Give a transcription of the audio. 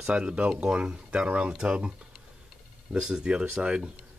Side of the belt going down around the tub. This is the other side.